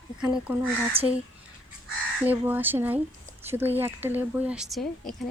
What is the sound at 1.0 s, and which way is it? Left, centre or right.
Speech, centre.